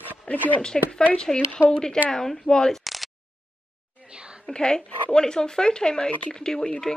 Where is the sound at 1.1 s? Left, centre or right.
Centre.